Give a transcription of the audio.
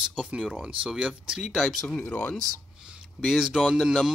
Of neurons. So we have three types of neurons based on the number.